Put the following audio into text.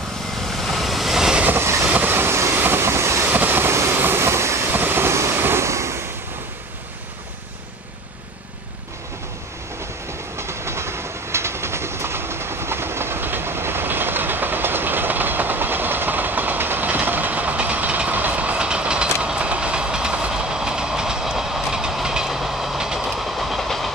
(no speech)